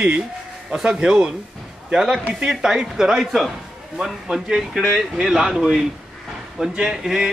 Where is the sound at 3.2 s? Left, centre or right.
Centre.